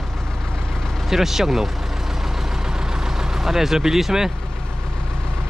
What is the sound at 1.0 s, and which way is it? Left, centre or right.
Speech, centre.